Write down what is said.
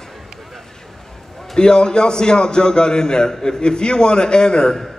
Y'all see how Joe got in there. If you want to enter,